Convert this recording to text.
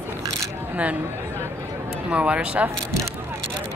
And then more water stuff.